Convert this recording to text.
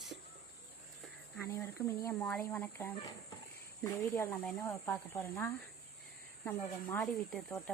அனைவருக்கும் இனிய மாலை வணக்கம். இந்த வீடியோவில் நம்ம என்ன பார்க்க போகிறோன்னா, நம்மளோட மாடி வீட்டு தோட்டம்.